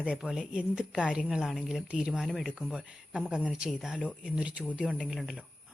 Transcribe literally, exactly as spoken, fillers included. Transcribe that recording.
അതേപോലെ എന്ത് കാര്യങ്ങളാണെങ്കിലും തീരുമാനമെടുക്കുമ്പോൾ നമുക്കങ്ങനെ ചെയ്താലോ എന്നൊരു ചോദ്യം ഉണ്ടെങ്കിലുണ്ടല്ലോ.